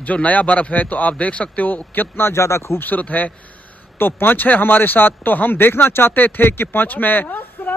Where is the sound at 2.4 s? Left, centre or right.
Left.